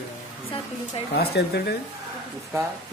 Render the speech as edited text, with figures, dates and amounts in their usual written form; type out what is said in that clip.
Cost ఎంత ఉంటుంది? उसका?